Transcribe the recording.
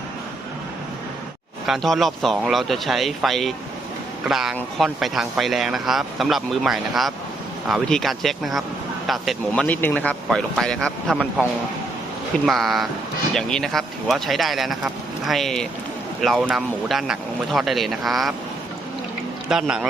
การทอดรอบ 2 เราจะใช้ไฟ กลางค่อนไปทางไฟแรงนะครับสำหรับมือใหม่นะครับ วิธีการเช็คนะครับ ตัดเศษหมูมานิดนึงนะครับ ปล่อยลงไปเลยครับ ถ้ามันพอง ขึ้นมาอย่างนี้นะครับ ถือว่าใช้ได้แล้วนะครับ ให้ เรานำหมูด้านหนังลงไปทอดได้เลยนะครับ ด้านหนัง